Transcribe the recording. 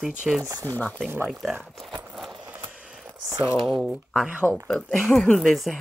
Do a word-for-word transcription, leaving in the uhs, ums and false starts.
Stitches, nothing like that. So I hope that this.